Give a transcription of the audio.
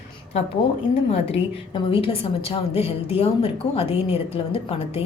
அப்போது இந்த மாதிரி நம்ம வீட்டில் சமைச்சா வந்து ஹெல்த்தியாகவும் இருக்கும், அதே நேரத்தில் வந்து பணத்தையும்.